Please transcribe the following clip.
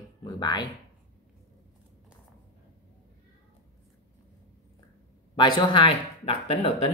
17. Bài số 2, đặc tính độ tính.